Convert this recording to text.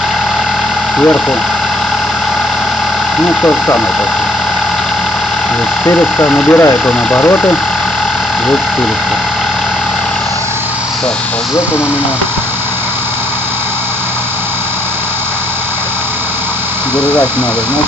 Сверху. Ну, то же самое почти. За 400. Набирает он обороты. За 400. Так, поджег он у меня. Держать надо, значит.